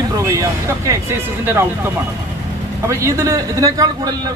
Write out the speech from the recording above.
Improve ചെയ്യുക, ഇതൊക്കെ എക്സസൈസസിന്റെ ഒരു ഔട്ട്കമാണ്. അപ്പോൾ ഇതിനേക്കാൾ കൂടുതൽ.